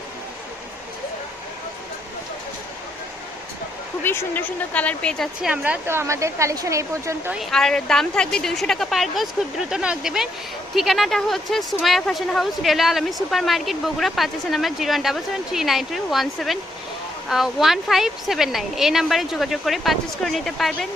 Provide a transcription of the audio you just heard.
খুবই সুন্দর সুন্দর কালার পেয়ে যাচ্ছি আমরা। তো আমাদের কালেকশন এই পর্যন্তই। আর দাম থাকবে 200 টাকা পার গজ। খুব দ্রুত নক দেবেন। ঠিকানাটা হচ্ছে Sumaiya fashion house, railway Alami super market, Bogura. 5 number 0177393171579। এই নাম্বারে যোগাযোগ করে পারচেস করে নিতে পারবেন।